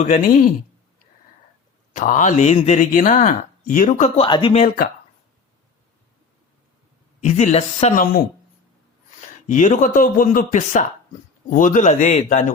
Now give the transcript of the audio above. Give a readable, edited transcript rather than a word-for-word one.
గని తాలేం జరిగినా ఎరుకకు అది మేల్క. ఇది లెస్స నమ్ము, ఎరుకతో పొందు పిస్స వదులదే దాన్ని.